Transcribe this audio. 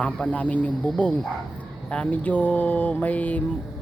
Pa namin yung bubong. Medyo may